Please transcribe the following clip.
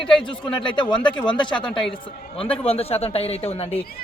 Tyre చూసుకున్నట్లయితే 100కి 100% tyres, 100కి 100% tyre అయితే ఉందండి.